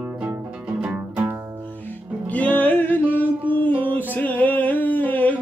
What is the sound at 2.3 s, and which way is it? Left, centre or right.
Music, left.